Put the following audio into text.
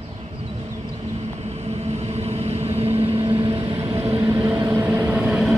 (no speech)